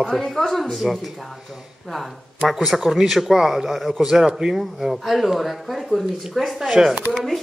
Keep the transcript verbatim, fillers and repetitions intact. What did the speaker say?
Ogni cosa ha un Esatto. significato, bravo. Ma questa cornice qua, eh, cos'era prima? Era... Allora, quale cornice? Questa Cioè. è sicuramente.